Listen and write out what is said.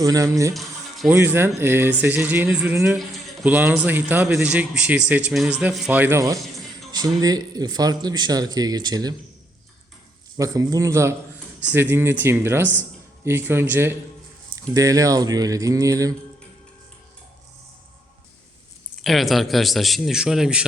Önemli. O yüzden seçeceğiniz ürünü kulağınıza hitap edecek bir şey seçmenizde fayda var. Şimdi farklı bir şarkıya geçelim. Bakın, bunu da size dinleteyim biraz. İlk önce DL Audio ile dinleyelim. Evet arkadaşlar, şimdi şöyle bir